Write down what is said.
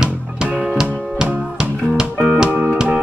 (no speech)